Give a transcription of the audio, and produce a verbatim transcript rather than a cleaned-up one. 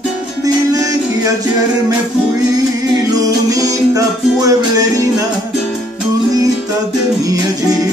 Dile que ayer me fui, lunita pueblerina, lunita de mi allí.